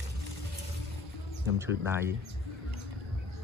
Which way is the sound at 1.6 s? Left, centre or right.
Centre.